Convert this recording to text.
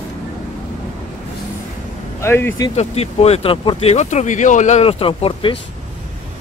Hay distintos tipos de transporte. Y en otro video hablar de los transportes.